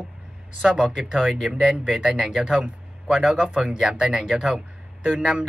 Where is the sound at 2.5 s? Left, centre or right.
Right.